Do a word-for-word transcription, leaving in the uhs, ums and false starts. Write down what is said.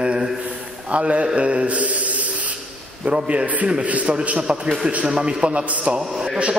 Ale robię filmy historyczno-patriotyczne, mam ich ponad sto. Proszę.